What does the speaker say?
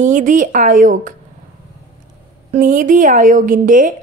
നീതി ആയോഗിന്റെ.